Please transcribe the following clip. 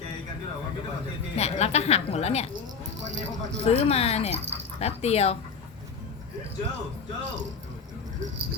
เนี่ยแล้วก็หักหมดแล้วเนี่ย ซื้อมาเนี่ยแป๊บเดียว โจโจ